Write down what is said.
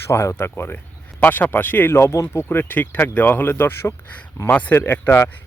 সহায়তা করে। পাশাপাশি এই লবণ পুকুরে ঠিকঠাক দেওয়া হলে দর্শক, মাছের একটা